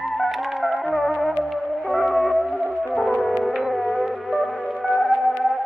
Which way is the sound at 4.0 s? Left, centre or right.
Centre.